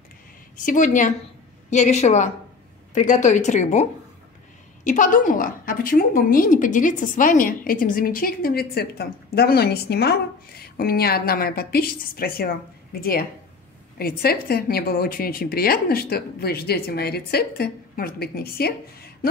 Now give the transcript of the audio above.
Сегодня я решила приготовить рыбу и подумала, а почему бы мне не поделиться с вами этим замечательным рецептом. Давно не снимала. У меня одна моя подписчица спросила, где рецепты. Мне было очень-очень приятно, что вы ждете мои рецепты. Может быть, не все. Но